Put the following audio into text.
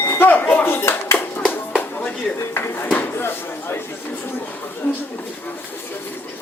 Стоп!